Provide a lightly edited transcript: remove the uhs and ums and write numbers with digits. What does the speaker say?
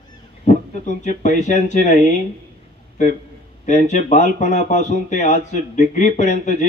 फक्त तुमचे पैशांचे नाही, तर त्यांचे बालपणापासून ते आज डिग्रीपर्यंत जे.